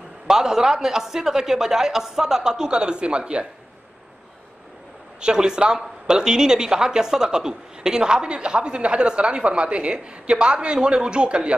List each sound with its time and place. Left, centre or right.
0.3 s a man's voice: centre
5.2 s speech: centre